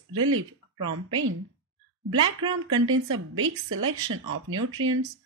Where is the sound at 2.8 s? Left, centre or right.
Right.